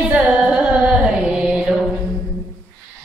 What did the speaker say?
Rơi lùng.